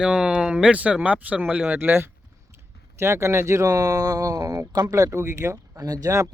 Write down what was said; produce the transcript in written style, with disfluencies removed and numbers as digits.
મેળસર માપસર મળ્યો એટલે ત્યાં કને જીરું કમ્પ્લેટ ઉગી ગયો. અને જ્યાં.